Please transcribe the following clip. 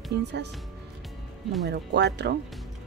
Pinzas número 4.